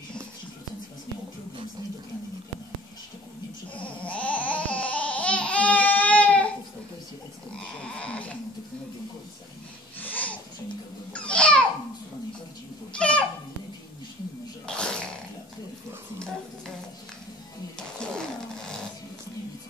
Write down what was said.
3% z Was miało problem z niedobranymi plamami, szczególnie przy praniu niskich temperatur. Powstał Persil Expert Żel z unikalną technologią Coldzyme. Przenika głęboko do i usuwa najbardziej uporczywe plamy lepiej niż inne żele. Dla perfekcyjnego rezultatu. Nie tak trudno. Nie.